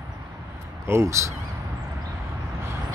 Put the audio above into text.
Peace.